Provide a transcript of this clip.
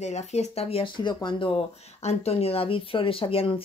De la fiesta había sido cuando Antonio David Flores había anunciado.